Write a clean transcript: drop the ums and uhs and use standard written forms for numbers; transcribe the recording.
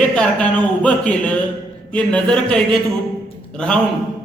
कारखानं उभं केलं ते नजरकैदेत राहून.